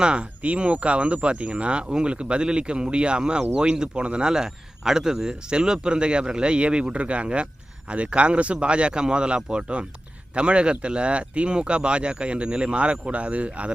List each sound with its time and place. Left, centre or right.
0.0 s a man's voice: centre